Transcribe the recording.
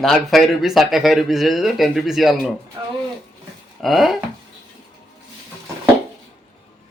నాకు 5 రూపీస్, అక్క 5 rupees, 10 rupees ఇవ్వాలి నువ్వు. అవును. ఆ?